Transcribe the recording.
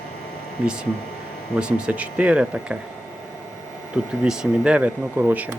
8,84 таке. Тут 8,9, ну, коротше.